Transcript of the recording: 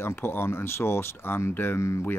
And put on and sourced, and we